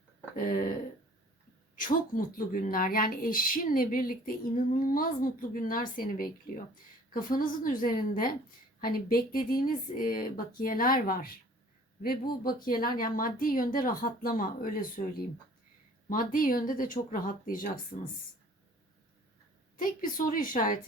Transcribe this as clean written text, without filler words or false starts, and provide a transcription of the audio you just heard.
Çok mutlu günler, yani eşinle birlikte inanılmaz mutlu günler seni bekliyor. Kafanızın üzerinde hani beklediğiniz bakiyeler var. Ve bu bakiyeler, yani maddi yönde rahatlama, öyle söyleyeyim. Maddi yönde de çok rahatlayacaksınız. Tek bir soru işareti.